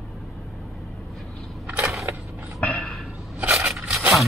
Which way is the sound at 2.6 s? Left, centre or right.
Centre.